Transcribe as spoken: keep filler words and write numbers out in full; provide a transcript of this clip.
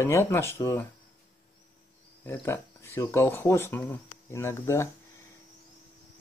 Понятно, что это все колхоз, но иногда.